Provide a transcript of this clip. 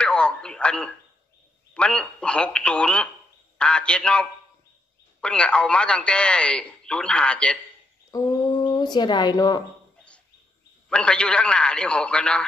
ไปออกอัน มัน 6057 เนาะ เพิ่นก็เอามาตั้งแต่ 057 โอ้ เสียดายเนาะ มันไปอยู่ทางหน้าที่ 6 กันเนาะ